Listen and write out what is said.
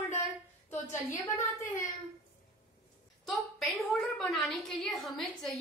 Holder. तो चलिए बनाते हैं। तो पेन होल्डर बनाने के लिए हमें चाहिए।